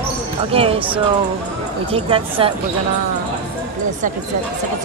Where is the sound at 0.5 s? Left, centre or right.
Centre.